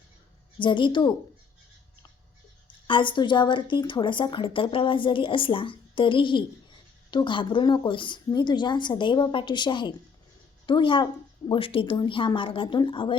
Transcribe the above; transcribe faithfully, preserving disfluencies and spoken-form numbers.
जरी तू आज तुझ्यावरती थोडासा खडतर प्रवास जरी असला तरीही तू घाबरू नकोस, मी तुझ्या सदैव पाठीशी आहे. तू ह्या गोष्टीतून, ह्या मार्गातून अवश्य.